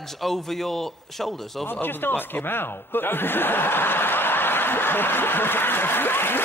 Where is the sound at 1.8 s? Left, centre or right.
Left.